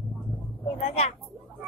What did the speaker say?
हे बघा.